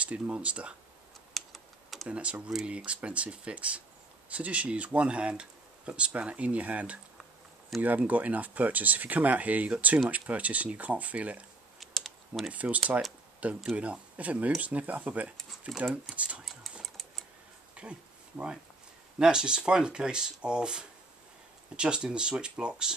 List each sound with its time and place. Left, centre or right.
0.0 s speech: right
1.3 s typing: centre
2.0 s speech: right
7.7 s speech: centre
8.1 s speech: right
11.8 s typing: centre
12.5 s speech: right
15.7 s speech: centre
16.2 s speech: right
16.8 s typing: centre
17.8 s a sound: right
19.1 s speech: centre